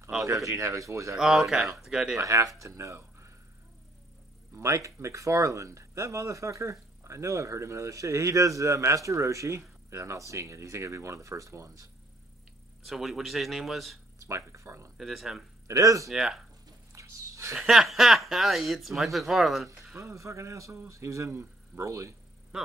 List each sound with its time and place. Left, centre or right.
0.2 s speech: right
1.1 s speech: centre
2.1 s speech: right
4.6 s speech: right
12.8 s speech: centre
14.2 s speech: right
15.0 s speech: centre
15.6 s speech: right
16.1 s speech: centre
16.9 s a sound: right
17.6 s speech: centre
20.0 s speech: right